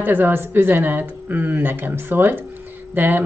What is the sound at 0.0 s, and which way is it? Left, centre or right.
Speech, right.